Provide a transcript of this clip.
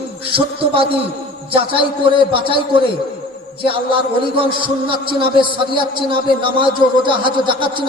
সত্যবাদী যাচাই করে বাছাই করে যে আল্লাহর অলিগণ সুন্নাত চিনাবে, শরিয়াত চিনাবে, নামাজ ও রোজা, হজ ও যাকাত চিনাবে।